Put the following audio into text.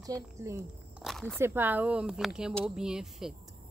Gently. M separe w, m vin kenbe w byen fèt.